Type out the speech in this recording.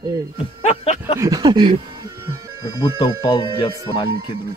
Эй. Как будто упал в детство, маленький друг.